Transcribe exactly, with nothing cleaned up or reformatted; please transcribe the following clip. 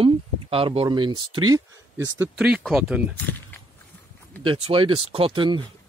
Arbor means tree, is the tree cotton. That's why this cotton.